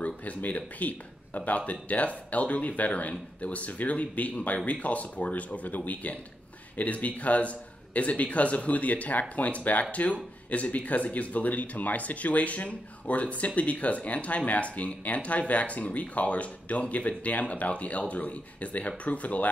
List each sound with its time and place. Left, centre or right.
0.0 s speech: left